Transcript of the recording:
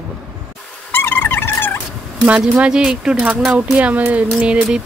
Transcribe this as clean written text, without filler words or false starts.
মাঝে মাঝে একটু ঢাকনা উঠিয়ে আমাদের নেড়ে দিতে।